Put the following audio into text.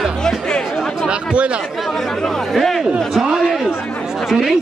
La escuela. ¡Eh, chavales! ¿Queréis?